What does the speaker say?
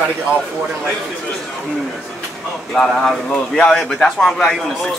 Try to get all four of them right. A lot of highs and lows. We out here, but that's why I'm glad you in the 6.